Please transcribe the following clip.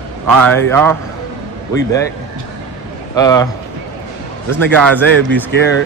All right, y'all, we back. This nigga Isaiah be scared.